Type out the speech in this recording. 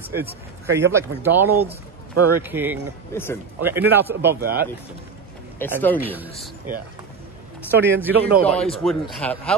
It's okay. You have like McDonald's, Burger King. Listen, okay, In-N-Out's above that. Listen, Estonians. Yeah. Estonians, you don't know about guys wouldn't have. How